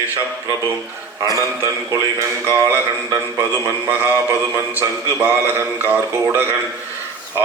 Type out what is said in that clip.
Prabhu Ananthan Kulikan காலகண்டன் Pathuman Mahapathuman Sangu Balagan Karkotakan.